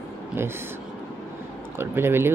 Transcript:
Guys. കുഴപ്പമില്ല, വലിയ.